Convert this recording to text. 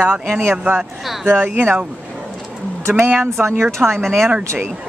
Any of the you know, demands on your time and energy.